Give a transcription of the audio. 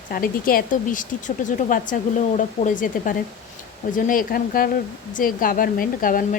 চারিদিকে এত বৃষ্টি, ছোটো ছোটো বাচ্চাগুলো ওরা পড়ে যেতে পারে। ওই জন্য এখানকার যে গভর্নমেন্ট।